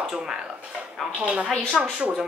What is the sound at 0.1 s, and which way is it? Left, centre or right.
Speech, centre.